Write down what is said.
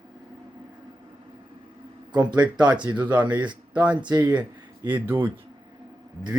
В комплектації до даної станції йдуть дві.